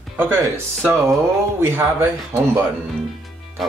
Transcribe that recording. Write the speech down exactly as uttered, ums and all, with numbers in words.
Okay, so we have a home button. That